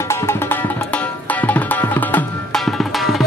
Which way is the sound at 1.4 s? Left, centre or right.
Centre.